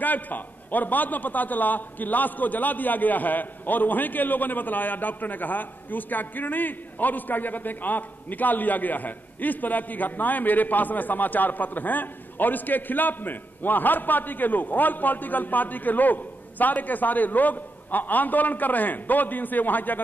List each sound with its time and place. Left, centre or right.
0.0 s a man's voice: left